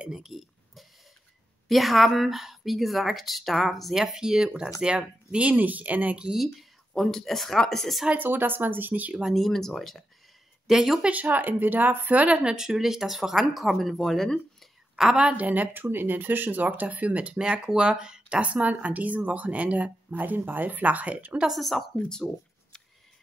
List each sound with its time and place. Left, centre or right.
0.1 s a sound: centre
1.7 s speech: centre; by 6.1 s right
6.3 s speech: centre
8.2 s speech: right
9.3 s speech: centre
10.7 s speech: centre
11.0 s speech: right
12.1 s speech: right
12.5 s speech: centre
15.1 s speech: right
17.4 s speech: centre
18.4 s speech: right
21.5 s speech: centre
22.1 s a sound: centre